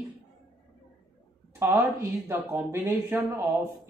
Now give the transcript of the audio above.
Third is the combination of